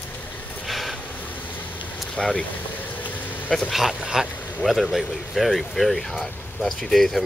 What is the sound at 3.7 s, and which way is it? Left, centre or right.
Speech, centre.